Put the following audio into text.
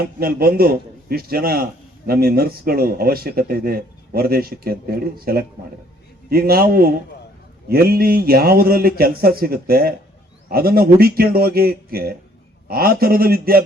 ಕ್ಯಾಂಪ್ನಲ್ಲಿ ಬಂದು ಇಷ್ಟು ಜನ ನಮಗೆ ನರ್ಸ್ಗಳು ಅವಶ್ಯಕತೆ ಇದೆ ಹೊರದೇಶಕ್ಕೆ ಅಂತೇಳಿ ಸೆಲೆಕ್ಟ್ ಮಾಡಿದ್ರು. ಈಗ ನಾವು ಎಲ್ಲಿ ಯಾವುದ್ರಲ್ಲಿ ಕೆಲಸ ಸಿಗುತ್ತೆ ಅದನ್ನ ಹುಡಿಕೊಂಡು ಹೋಗಿಕ್ಕೆ ಆ ಥರದ ವಿದ್ಯಾಭ್ಯಾಸ.